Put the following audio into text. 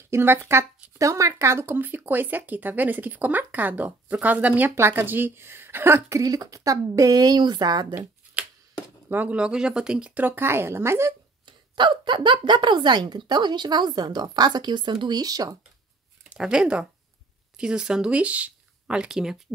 E não vai ficar tão marcado como ficou esse aqui, tá vendo? Esse aqui ficou marcado, ó. Por causa da minha placa de acrílico que tá bem usada. Logo, logo eu já vou ter que trocar ela. Mas dá pra usar ainda. Então, a gente vai usando, ó. Faço aqui o sanduíche, ó. Tá vendo, ó? Fiz o sanduíche. Olha aqui minha